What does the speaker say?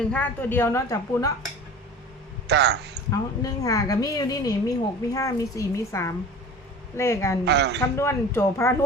15 ตัวเดียวเนาะจ้ะปู่เนาะ จ้า เอา 15 ก็มีอยู่นี่นี่ มี 6 มี 5 มี 4 มี 3 เลขอัน คำนวณโจพาร